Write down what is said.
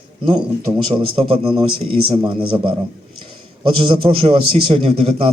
Ну, тому що листопад на носі і зима незабаром. Отже, запрошую вас всіх сьогодні в 19.